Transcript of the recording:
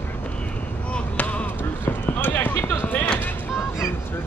Oh yeah, keep those pants.